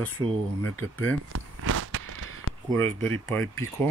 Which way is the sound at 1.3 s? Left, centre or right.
Right.